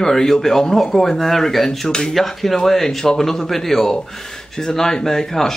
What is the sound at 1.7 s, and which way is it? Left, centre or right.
Speech, centre.